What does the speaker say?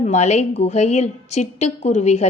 மலைக் குகையில் சிட்டுக்குருவிகள்.